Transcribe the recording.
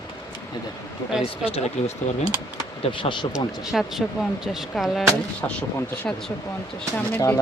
এই দেখেন, টোটাল স্পেসটা দেখলে বুঝতে পারবেন। এটা 750। 750 কালার। 750। 750। সামনে।